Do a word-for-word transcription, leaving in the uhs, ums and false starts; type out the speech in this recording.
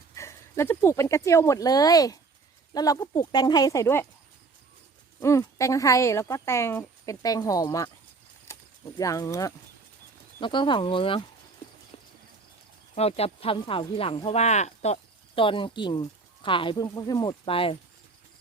เราจะปลูกเป็นกระเจียวหมดเลย แล้วเราก็ปลูกแตงไทยใส่ด้วย อืม แตงไทยแล้วก็แตงเป็นแตงหอมอะ อย่างอะ แล้วก็ฝั่งนู้นนะ เราจะทำเสาทีหลังเพราะว่าตอนตอนกิ่งขายเพิ่งเพิ่งหมดไป